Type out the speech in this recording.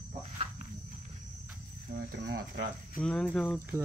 Pak. Terus. Nah, ini.